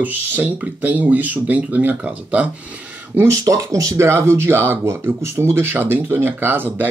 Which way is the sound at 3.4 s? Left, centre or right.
Right.